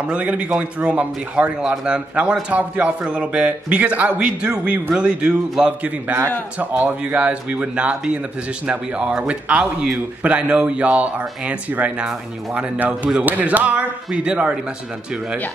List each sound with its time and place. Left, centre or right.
0.1 s a man's voice: centre